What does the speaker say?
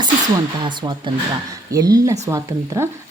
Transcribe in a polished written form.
ವಾಸಿಸುವಂತಹ ಸ್ವಾತಂತ್ರ್ಯ, ಎಲ್ಲ ಸ್ವಾತಂತ್ರ್ಯ.